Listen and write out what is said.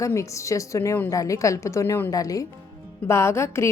Mix చేస్తూనే ఉండాలి, కలుపుతూనే ఉండాలి. బాగా.